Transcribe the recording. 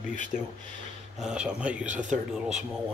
Beef stew. So I might use a third little small one.